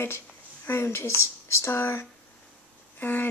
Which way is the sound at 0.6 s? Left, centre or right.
Left.